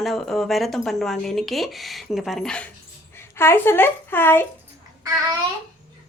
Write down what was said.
விரதம் பண்ணுவாங்க இன்னைக்கு. இங்கே பாருங்கள், ஹாய் சொல்லு, ஹாய்.